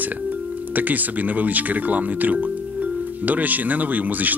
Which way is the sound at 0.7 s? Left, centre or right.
Right.